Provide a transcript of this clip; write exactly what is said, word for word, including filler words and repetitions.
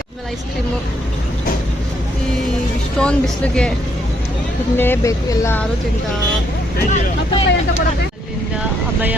ಆಮೇಲೆ ice cream. ಈ ಇಷ್ಟೊಂದು ಬಿಸಿಲಿಗೆ ತಿನ್ನಲೇಬೇಕು, ಎಲ್ಲರೂ ತಿಂತ. ಅಲ್ಲಿಂದ ಅಭಯ.